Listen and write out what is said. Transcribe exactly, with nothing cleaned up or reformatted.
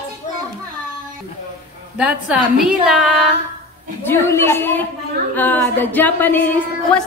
That's uh, Mila, Julie, uh, the Japanese. What's